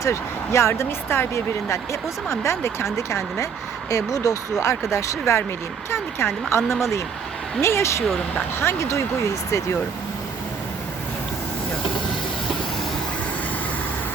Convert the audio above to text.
Yardım ister birbirinden. O zaman ben de kendi kendime bu dostluğu, arkadaşlığı vermeliyim. Kendi kendimi anlamalıyım. Ne yaşıyorum ben? Hangi duyguyu hissediyorum? Yok.